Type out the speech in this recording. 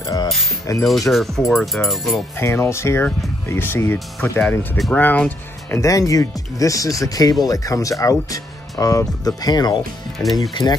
And those are for the little panels here that you see. You put that into the ground, and then this is the cable that comes out of the panel, and then you connect.